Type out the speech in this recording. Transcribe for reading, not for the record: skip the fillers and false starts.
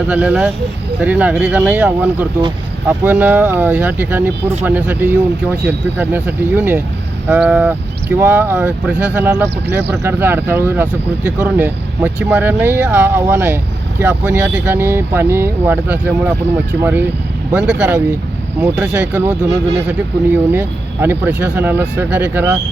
आलेला आहे. तरी नागरिकांनाही आवाहन करतो, आपण ह्या ठिकाणी पूर पाहण्यासाठी येऊन किंवा सेल्फी काढण्यासाठी येऊ नये किंवा प्रशासनाला कुठल्याही प्रकारचा अडथळा होईल असं कृत्य करू नये. मच्छीमारांनाही आव्हान आहे की आपण या ठिकाणी पाणी वाढत असल्यामुळे आपण मच्छीमारी बंद करावी. मोटरसायकल व धुणं धुण्यासाठी कुणी येऊ नये आणि प्रशासनाला सहकार्य करा.